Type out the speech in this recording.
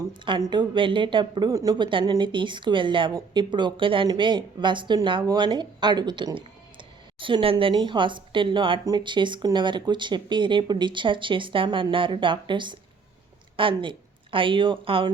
అంటూ వెళ్ళేటప్పుడు నువ్వు తనని తీసుకువెళ్ళావు, ఇప్పుడు ఒక్కదానివే వస్తున్నావు అని అడుగుతుంది. సునందని హాస్పిటల్లో అడ్మిట్ చేసుకున్న వరకు చెప్పి రేపు డిశ్చార్జ్ చేస్తామన్నారు డాక్టర్స్ అంది. అయ్యో అవునా.